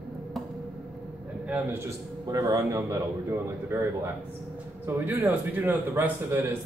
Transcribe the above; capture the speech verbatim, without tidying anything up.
And M is just whatever unknown metal. We're doing like the variable X. So what we do know is we do know that the rest of it is